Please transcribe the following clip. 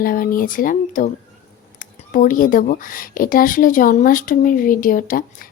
বানিয়েছিলাম, তো পরিয়ে দেবো। এটা আসলে জন্মাষ্টমীর ভিডিওটা।